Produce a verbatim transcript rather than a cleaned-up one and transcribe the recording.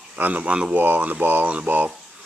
On the, on the wall, on the ball, on the ball.